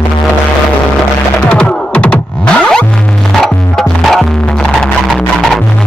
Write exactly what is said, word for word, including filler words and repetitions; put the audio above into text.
(no speech)